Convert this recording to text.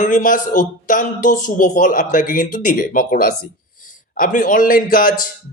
মাস অত্যন্ত শুভ ফল আপনাকে কিন্তু দিবে মকর রাশি। আপনি অনলাইন কাজ,